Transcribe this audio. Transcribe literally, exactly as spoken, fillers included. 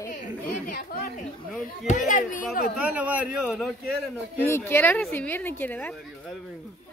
No quiere, papi, todo le va a dar yo, no quiere, no quiere. Ni quiere recibir, ni quiere dar.